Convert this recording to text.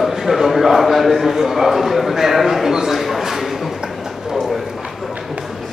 Era l'ultimo.